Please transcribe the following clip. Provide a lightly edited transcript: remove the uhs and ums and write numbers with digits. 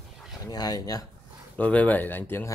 Đánh hay nhá. Đôi V7 đánh tiếng hay.